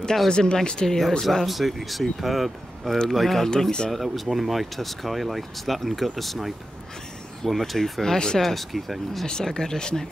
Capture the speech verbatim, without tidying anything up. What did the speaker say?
That was in Blank Studio as That was well. absolutely superb. Uh, like I loved Oh, thanks. that. That was one of my Tusk highlights. That and Guttersnipe were my two favourite saw- Tusky things. I saw Guttersnipe.